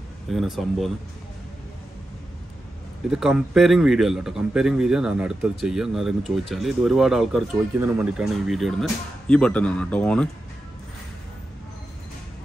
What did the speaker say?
എങ്ങനെ സംഭവം. ഇത് കമ്പയറിങ് വീഡിയോ അല്ല കേട്ടോ, കമ്പയറിങ് വീഡിയോ ഞാൻ അടുത്തത് ചെയ്യാം. ആരെങ്കിലും ചോദിച്ചാൽ ഇത് ഒരുപാട് ആൾക്കാർ ചോദിക്കുന്നതിന് വേണ്ടിയിട്ടാണ് ഈ വീഡിയോ ഇടുന്നത്. ഈ ബട്ടണാണ് കേട്ടോ ഓണ്.